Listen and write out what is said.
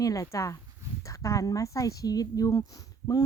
นี่แหละจ้ะ การมาใช้ชีวิตอยู่เมือง